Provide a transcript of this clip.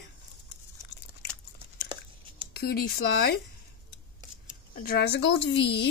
Cutiefly, Gold V.